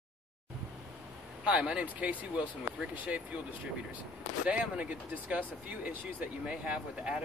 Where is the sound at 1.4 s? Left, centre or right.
Centre.